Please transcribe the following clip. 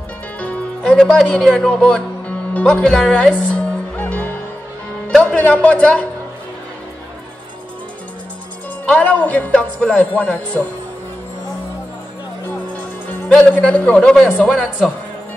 Anybody in here know about mackerel and rice? Dumpling and butter? All I will give thanks for life, one answer. They're looking at the crowd over here, so one answer.